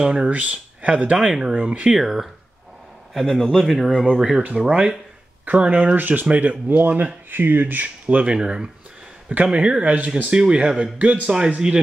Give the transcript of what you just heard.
Owners had the dining room here and then the living room over here to the right. Current owners just made it one huge living room. But coming here, as you can see, we have a good size eat-in.